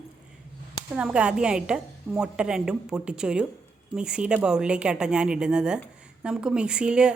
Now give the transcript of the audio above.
അപ്പോൾ നമുക്ക് ആദ്യമായിട്ട് മുട്ട രണ്ടും പൊട്ടിച്ചൊരു മിക്സിയുടെ ബൗളിലേക്കാട്ടോ ഞാൻ ഇടുന്നത്. നമുക്ക് മിക്സിയിൽ